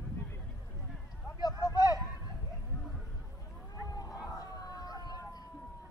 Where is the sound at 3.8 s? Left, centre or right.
Left.